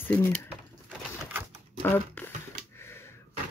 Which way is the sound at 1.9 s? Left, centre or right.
Centre.